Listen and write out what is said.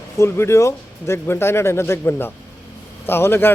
Full video দেখবেন, টাইনা টাইনা দেখবেন না, তাহলে।